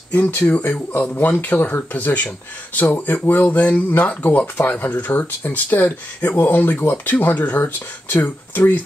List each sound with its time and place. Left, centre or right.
0.1 s speech: left